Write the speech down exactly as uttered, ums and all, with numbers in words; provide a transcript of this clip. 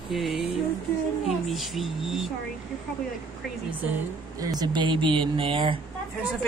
Hey, Sorry, you're probably like crazy. There's a, there's a baby in there. There's a